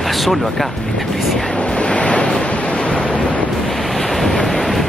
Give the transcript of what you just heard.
Está solo acá, está especial.